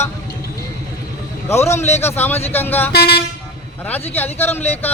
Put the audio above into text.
గౌరవం లేక, సామాజికంగా రాజకీయ అధికారం లేక.